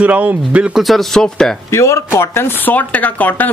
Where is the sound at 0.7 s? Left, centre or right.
Centre.